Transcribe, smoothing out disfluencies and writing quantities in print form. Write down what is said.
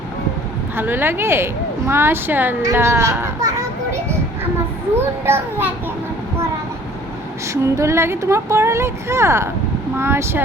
ভালো লাগে? মাশাআল্লাহ। লেখাপড়া করি, আমার সুন্দর লাগে আমার পড়ালেখা। সুন্দর লাগে তোমার পড়ালেখা? মাশাআল্লাহ।